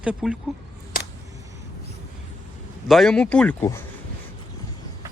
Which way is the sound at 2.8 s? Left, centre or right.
Centre.